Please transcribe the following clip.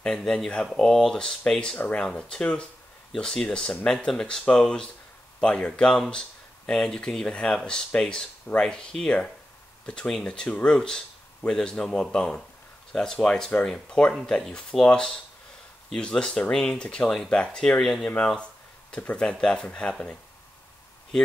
And then you have all the space around the tooth. You'll see the cementum exposed by your gums, and you can even have a space right here between the two roots where there's no more bone. So that's why it's very important that you floss, use Listerine to kill any bacteria in your mouth to prevent that from happening. Here